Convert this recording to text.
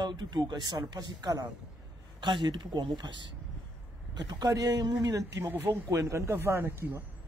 tutuka, salu mpasi kalanga. Kansi yeto mpe kwa mu mpasi. Ka tukadi mu mina ntima ko vo nkweno kani kavana kima.